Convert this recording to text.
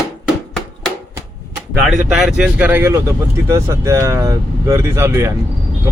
गाडीचं tyre change करायला गेलो होतो, पण तिथं सध्या गर्दी चालू आहे आणि.